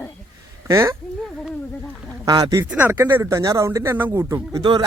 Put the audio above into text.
ആ തിരിച്ച് നടക്കേണ്ടി വരും കേട്ടോ. ഞാൻ റൗണ്ടിന്റെ എണ്ണം കൂട്ടും. ഇത്.